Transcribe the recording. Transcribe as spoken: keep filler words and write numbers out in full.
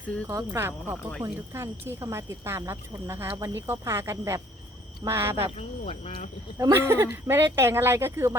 ขอกราบขอบพระคุณทุกท่านที่เข้ามาติดตามรับชมนะคะ วันนี้ก็พากันแบบ มาแบบ ทั้งหนวดมา ไม่ไม่ได้แต่งอะไรก็คือมา